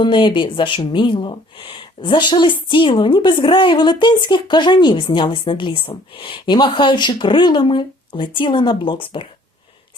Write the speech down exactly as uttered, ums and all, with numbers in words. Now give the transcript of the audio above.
У небі зашуміло, зашелестіло, ніби зграї велетенських кажанів знялись над лісом і, махаючи крилами, летіли на Блоксберг.